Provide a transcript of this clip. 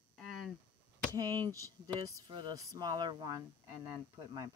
And change this for the smaller one and then put my